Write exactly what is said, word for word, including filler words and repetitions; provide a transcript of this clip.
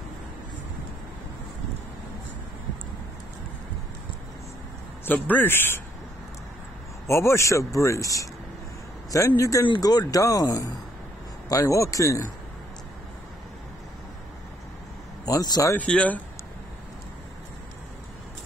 The bridge, Wabash Bridge. Then you can go down by walking. One side here.